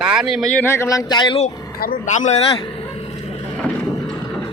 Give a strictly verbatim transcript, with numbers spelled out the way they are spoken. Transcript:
ตานี่มายื่นให้กำลังใจลูกขับรถดำเลยนะ